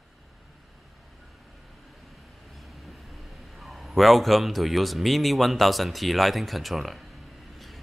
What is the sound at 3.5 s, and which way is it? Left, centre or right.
A man's voice, centre.